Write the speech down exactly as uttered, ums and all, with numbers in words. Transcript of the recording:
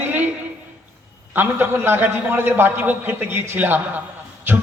আমি তখন নাগাজি মহারাজের বাটি ভোগ খেতে গিয়েছিলাম।